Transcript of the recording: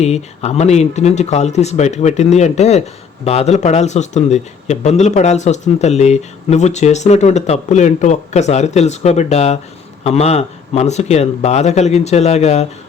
అమ్మని ఇంటి నుంచి కాలు తీసి బయటకు పెట్టింది అంటే బాధలు పడాల్సి వస్తుంది, ఇబ్బందులు పడాల్సి వస్తుంది తల్లి. నువ్వు చేస్తున్నటువంటి తప్పులు ఏంటో ఒక్కసారి తెలుసుకో బిడ్డ. అమ్మా, మనసుకి బాధ కలిగించేలాగా.